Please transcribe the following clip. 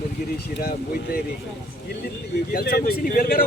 ಮಧುಗಿರಿ, ಶಿರಾ ಹೋಯ್ತಾ ಇರಿ. ಇಲ್ಲಿ ಕೆಲಸ ಮುಗಿಸಿ ನೀವು ಎಲ್ಗಾರ.